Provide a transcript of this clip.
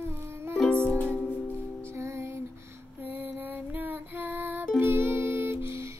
My sunshine when I'm not happy.